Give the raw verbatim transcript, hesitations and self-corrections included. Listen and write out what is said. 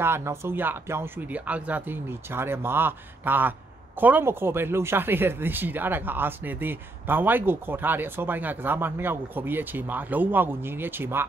နောက်ဆုံးရအပြောင်းရွှေ့တွေအားကစားသတင်းတွေကြားထဲမှာဒါခေါ်တော့မခေါ်ပဲလှုပ်ရှားနေတဲ့သတင်းရှိတယ်။အဲ့ဒါကအာဆင်နယ်သင်းဘန်ဝိုက်ကိုခေါ်ထားတယ်။အစောပိုင်းကကစားသမားနှစ်ယောက်ကိုခေါ်ပြီးတဲ့အချိန်မှာလုံးဝကိုငြိမ်တဲ့အချိန်မှာ